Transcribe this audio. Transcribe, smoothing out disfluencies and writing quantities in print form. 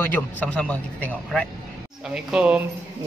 Jom sama-sama kita tengok. Alright. Assalamualaikum.